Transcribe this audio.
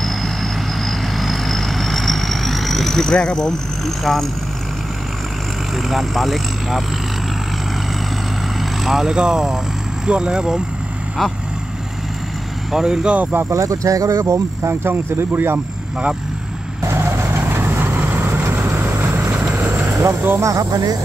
เป็นคลิปแรกครับผมวิชาญ ทีมงานปลาเล็กนะครับ มาเลยก็ จวดเลยครับผมเอา ก่อนอื่นก็ฝากกดไลค์กดแชร์ก็ด้วยครับผมทางช่องศิริบุรีรัมย์นะครับ รอบตัวมากครับคันนี้